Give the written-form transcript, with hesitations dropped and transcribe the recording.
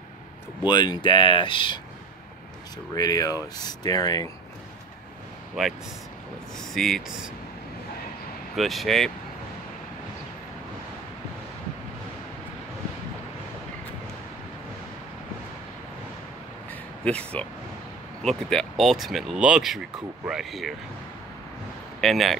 The wooden dash, the radio, steering, lights, seats, good shape. This is a look at that ultimate luxury coupe right here. And that